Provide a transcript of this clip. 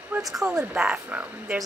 Let's call it a bathroom. There's